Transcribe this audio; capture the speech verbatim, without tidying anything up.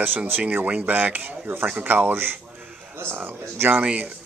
Senior wingback here at Franklin College. Uh, Johnny,